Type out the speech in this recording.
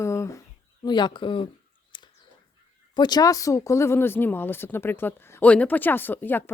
Ну як, по часу, коли воно знімалося. От, наприклад, ой, не по часу, як.